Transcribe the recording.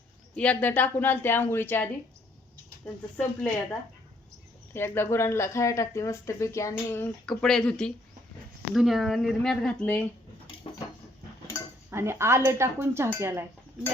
एकदा टाकून आलते आंघोळीच्या आधी, त्यांचं संपलंय आता. तर एकदा गुरांना खाया टाकते मस्तपैकी. आणि कपडे होती धुण्या निर्म्यात घातले आणि आलं टाकून चहा केलाय.